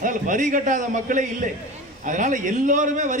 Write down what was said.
அதனால் வரி கட்டாத மக்களே இல்லை. அதனால எல்லோருமே வரி.